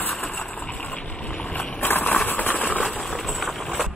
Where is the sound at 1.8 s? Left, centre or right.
Left.